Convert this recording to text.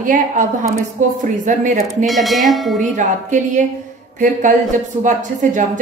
ये अब हम इसको फ्रीजर में रखने लगे हैं पूरी रात के लिए, फिर कल जब सुबह अच्छे से जम।